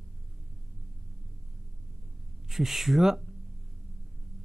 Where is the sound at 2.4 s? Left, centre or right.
Centre.